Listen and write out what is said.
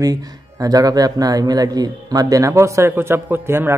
भी जगह पे अपना ईमेल आईडी मत देना, बहुत सारे कुछ आपको ध्यान में।